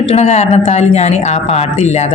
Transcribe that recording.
കിട്ടണ കാരണത്താൽ ഞാൻ ആ പാട്ടില്ലാതെ.